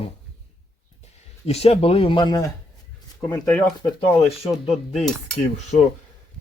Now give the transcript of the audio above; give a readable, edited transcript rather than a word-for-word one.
І ще були у мене в коментарях питали щодо дисків, що.